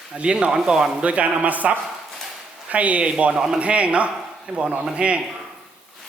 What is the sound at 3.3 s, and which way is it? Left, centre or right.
Speech, centre.